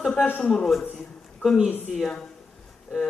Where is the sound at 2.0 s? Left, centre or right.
Left.